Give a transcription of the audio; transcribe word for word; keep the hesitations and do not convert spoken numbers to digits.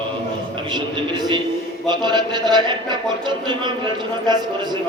আমি শুনতে পেরেছি গত রাত্রে তারা একটা পর্যন্ত এই মাহফিলের জন্য কাজ করেছে।